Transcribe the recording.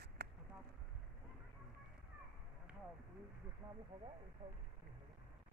हाँ, जितना भी होगा वो सब।